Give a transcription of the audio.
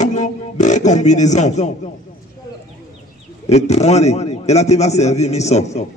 be combinaison. Edɔn de ela te va servir mi sɔ.